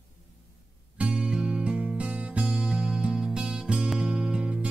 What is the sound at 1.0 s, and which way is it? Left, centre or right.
Music, right.